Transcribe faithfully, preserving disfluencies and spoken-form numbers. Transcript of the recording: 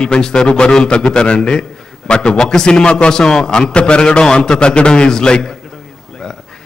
పెంచుతారు, బరువులు తగ్గుతారండి. బట్ ఒక సినిమా కోసం అంత పెరగడం, అంత తగ్గడం is like.